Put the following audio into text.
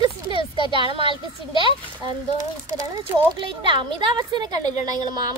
മാൽക്കിസ്റ്റിന്റെ ബിസ്ക്കറ്റാണ്. മാൽക്കിസ്റ്റിന്റെ എന്തോ ബിസ്ക്കറ്റാണ്, ചോക്ലേറ്റിന്റെ. അമിതാഭ് ബച്ചനെ കണ്ടിട്ടുണ്ടോ നിങ്ങൾ?